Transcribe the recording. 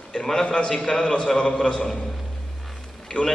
Hermana franciscana de los Sagrados Corazones, que una